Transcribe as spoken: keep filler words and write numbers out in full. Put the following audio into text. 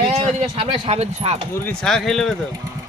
এদিকে সাপড়ে সাপের সাপ। মুরগি চা খেয়ে নেবে তো।